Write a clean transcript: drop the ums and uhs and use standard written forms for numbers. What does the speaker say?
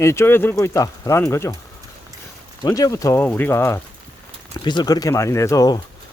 쪼여들고 있다라는 거죠. 언제부터 우리가 빚을 그렇게 많이 내서